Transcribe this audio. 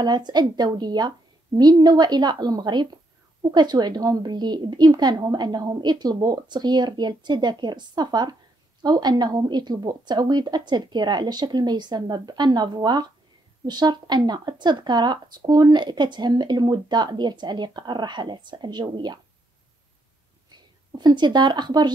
الدولية من وإلى المغرب، وكتوعدهم باللي بإمكانهم أنهم يطلبوا تغيير ديال تذاكر السفر أو أنهم يطلبوا تعويض التذكرة على شكل ما يسمى ب un avoir، بشرط أن التذكرة تكون كتهم المدة ديال تعليق الرحلات الجوية. وفي انتظار أخبار.